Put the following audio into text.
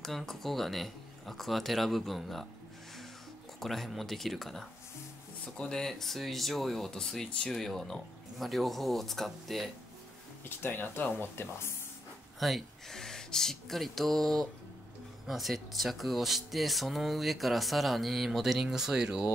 若干ここがね、アクアテラ部分がここら辺もできるかな。そこで水上用と水中用の、両方を使っていきたいなとは思ってます。はい、しっかりと、接着をして、その上からさらにモデリングソイルを。